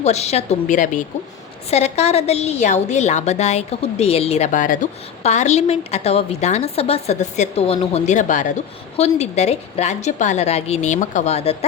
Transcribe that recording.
ವರ್ಷ ತುಂಬಿರಬೇಕು. ಸರಕಾರದಲ್ಲಿ ಯಾವುದೇ ಲಾಭದಾಯಕ ಹುದ್ದೆಯಲ್ಲಿರಬಾರದು. ಪಾರ್ಲಿಮೆಂಟ್ ಅಥವಾ ವಿಧಾನಸಭಾ ಸದಸ್ಯತ್ವವನ್ನು ಹೊಂದಿರಬಾರದು. ಹೊಂದಿದ್ದರೆ ರಾಜ್ಯಪಾಲರಾಗಿ ನೇಮಕವಾದ.